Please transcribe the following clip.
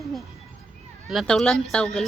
Lantaw-lantaw gali.